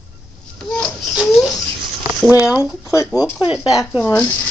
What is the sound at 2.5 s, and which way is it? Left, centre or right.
Speech, left.